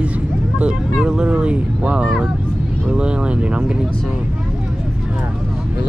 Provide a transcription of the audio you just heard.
But we're literally, wow, like, we're literally landing. I'm getting so, yeah. We're